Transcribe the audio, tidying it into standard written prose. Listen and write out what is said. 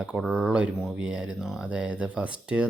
ഉള്ളൊരു മൂവിയായിരുന്നു. അതായത് ഫസ്റ്റ്.